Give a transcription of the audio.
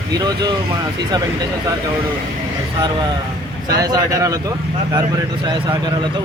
ఈరోజు మా సీసా వెంకటేశ్వర సార్ గౌడ్ సార్ సహాయ సహకారాలతో, కార్పొరేటర్ సహాయ సహకారాలతో.